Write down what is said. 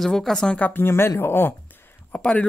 Eu vou caçar uma capinha melhor, ó. O aparelho.